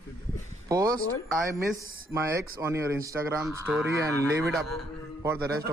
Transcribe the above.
Post "I miss my ex" on your Instagram story and live it up for the rest.